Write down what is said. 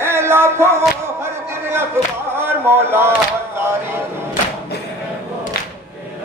लाखों हर दिन अखबार मौला सारी।